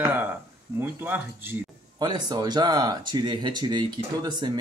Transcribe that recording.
Muito ardido. Olha só, eu já tirei, retirei aqui toda a semente.